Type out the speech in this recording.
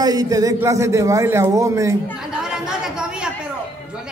Y te dé clases de baile a vos, men. No anda ahora no todavía, pero yo le